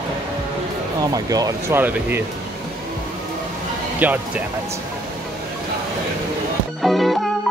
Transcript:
Oh my god, it's right over here. God damn it.